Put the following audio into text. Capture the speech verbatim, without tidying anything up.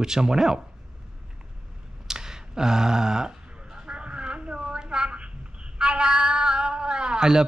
With someone else. Uh, I love.